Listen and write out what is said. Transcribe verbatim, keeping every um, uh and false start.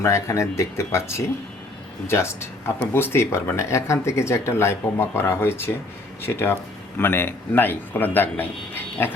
আমরা এখানে দেখতে পাচ্ছি, জাস্ট আপনি বুঝতেই পারবেন না এখান থেকে যে একটা লাইপোমা করা হয়েছে সেটা মানে নাই, কোনো দাগ নাই। এখান।